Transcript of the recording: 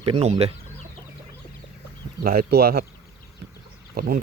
เป็นหนุ่มเลย หลายตัวครับ ฝั่งนู้น